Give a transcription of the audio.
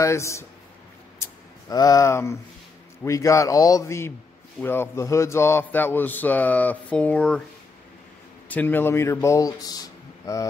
Guys, we got all the hoods off. That was 4 10 millimeter bolts.